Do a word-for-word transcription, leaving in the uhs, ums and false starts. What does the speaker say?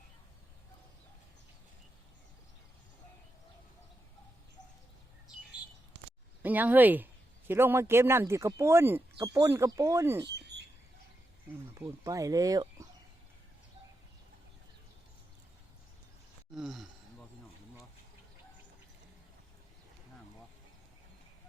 มันยังเฮ้ยสิลงมาเก็บน้ำที่กระปุ้นกระปุ้นกระปุ้น อืมพูดไปแล้ว อืม เห็นบ่พี่น้องเห็นบ่ งามบ่